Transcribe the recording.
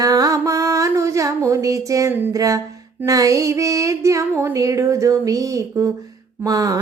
రామానుజముని చంద్ర నైవేద్యము నిడుదు మీకు. మా.